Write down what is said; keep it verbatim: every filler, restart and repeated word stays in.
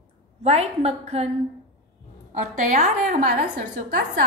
White मक्खन और तैयार है हमारा सरसों का साग।